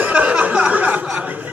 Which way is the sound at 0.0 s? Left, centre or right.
Right.